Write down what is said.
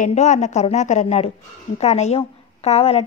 రెండో అన్న కరుణాకర్ అన్నాడు. ఇంకా నయ్యం, కావాలంటే.